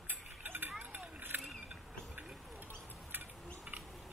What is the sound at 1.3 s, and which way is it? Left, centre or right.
Mechanisms, right.